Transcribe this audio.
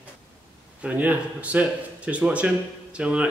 And yeah, that's it. Cheers for watching. See you on the next.